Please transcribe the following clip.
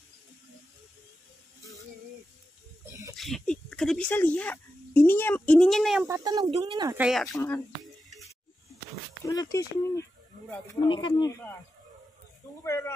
Ih, kada bisa lihat. Ininya nah yang patah nah ujungnya nah kayak kemarin. Coba lihat di sininya. Ini ikannya.